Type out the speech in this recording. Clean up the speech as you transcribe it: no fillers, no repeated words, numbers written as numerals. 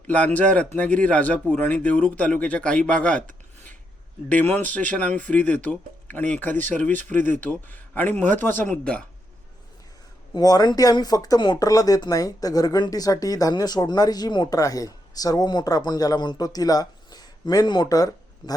लांजा, रत्नागिरी, राजापूर आणि देवरुख तालुक्याच्या काही भागात डेमॉन्स्ट्रेशन आम्ही फ्री देतो आणि एखादी सर्व्हिस फ्री देतो. आणि महत्त्वाचा मुद्दा, वॉरंटी आम्ही फक्त मोटरला देत नाही, तर घरघंटीसाठी धान्य सोडणारी जी मोटर आहे, सर्व मोटर आपण ज्याला म्हणतो, तिला मेन मोटर.